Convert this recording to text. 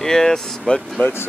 Yes, but.